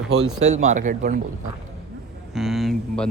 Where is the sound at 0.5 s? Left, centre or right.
Right.